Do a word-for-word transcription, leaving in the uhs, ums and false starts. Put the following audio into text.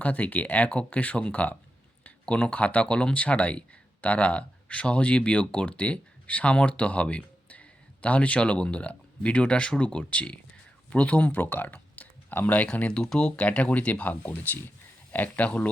থেকে এক অঙ্কের সংখ্যা কোনো খাতা কলম ছাড়াই তারা সহজেই বিয়োগ করতে সামর্থ্য হবে। তাহলে চলো বন্ধুরা, ভিডিওটা শুরু করছি। প্রথম প্রকার, আমরা এখানে দুটো ক্যাটাগরিতে ভাগ করেছি। একটা হলো।